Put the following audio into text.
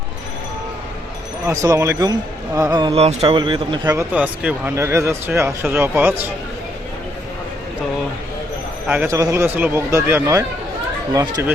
আসসালামু আলাইকুম, launch travel বিডিতে আপনাকে স্বাগত। আজকে ভান্ডারিয়া যাচ্ছে আসা যাওয়া 5। তো আগে চলাচল করেছিল বোগদাদিয়া 9, লঞ্চটি।